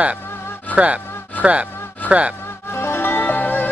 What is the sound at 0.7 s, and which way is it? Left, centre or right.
Music, right.